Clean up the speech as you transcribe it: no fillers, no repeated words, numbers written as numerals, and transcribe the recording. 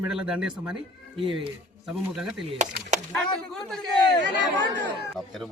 మెడల దండేస్తామని ఈ సభముఖంగా తెలియజేస్తున్నాం. నా పేరు.